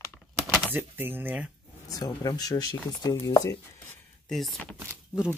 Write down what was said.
zip thing there. So, but I'm sure she can still use it. This little